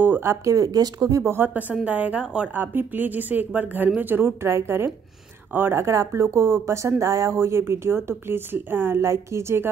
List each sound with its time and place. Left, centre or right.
0.0 s speech: right
0.5 s speech: right
1.2 s a woman's voice: right; by 2.5 s centre
2.5 s speech: right
5.9 s a woman's voice: right
7.0 s speech: right
7.3 s a woman's voice: right
9.1 s a woman's voice: right